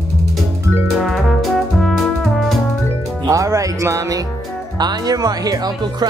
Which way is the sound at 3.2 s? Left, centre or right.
Right.